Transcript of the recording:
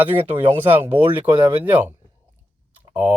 나중에 또 영상 뭐 올릴 거냐면요.